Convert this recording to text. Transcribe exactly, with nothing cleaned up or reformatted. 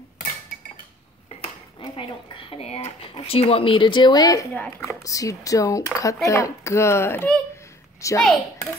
If I don't cut it. Do you want me to do it? I can do it, I can do it. So you don't cut the good job. Wait.